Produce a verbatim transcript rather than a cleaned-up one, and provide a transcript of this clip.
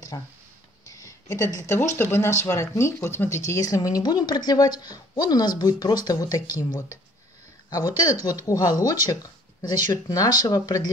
Это для того, чтобы наш воротник, вот смотрите, если мы не будем продлевать, он у нас будет просто вот таким вот. А вот этот вот уголочек за счет нашего продлевания.